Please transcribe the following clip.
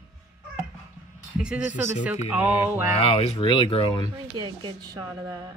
This is the silk. Oh, wow. Wow, he's really growing. Let me get a good shot of that.